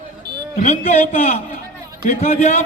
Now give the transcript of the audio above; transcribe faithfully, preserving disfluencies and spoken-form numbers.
रंग होता एखाद्या.